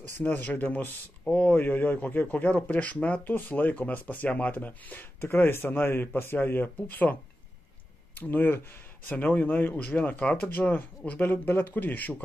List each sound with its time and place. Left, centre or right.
0.2 s speech: left
8.2 s speech: left